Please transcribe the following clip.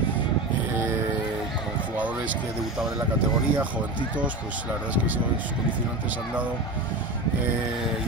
Con jugadores que debutaban en la categoría, jovencitos, pues la verdad es que esos condicionantes han dado.